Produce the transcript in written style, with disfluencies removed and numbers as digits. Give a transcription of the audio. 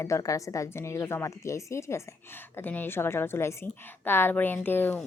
দরকার আছে, তার জন্য জমা দিতে আইছি, ঠিক আছে। তার জন্য সকাল সকাল চলে আইছি। তারপরে এনতে।